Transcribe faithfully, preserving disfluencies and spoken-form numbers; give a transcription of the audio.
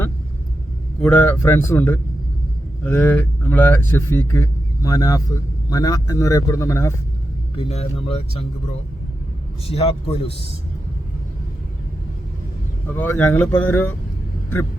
കൂടെ ഫ്രണ്ട്സും ഉണ്ട്. അത് നമ്മളെ ഷെഫീഖ്, മനാഫ്, മന എന്ന് പറയപ്പെടുന്ന മനാഫ്, പിന്നെ നമ്മളെ ചങ്ക് ബ്രോ ഷിഹാബ് കോലൂസ്. അപ്പോൾ ഞങ്ങളിപ്പോൾ ഒരു ട്രിപ്പ്.